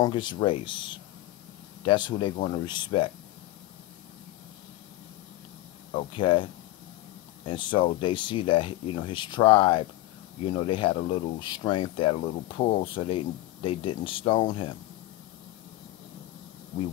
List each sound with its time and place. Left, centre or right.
0.0 s speech: centre
5.9 s speech: left